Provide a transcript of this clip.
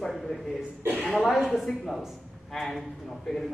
Particular case, analyze the signals and figuring.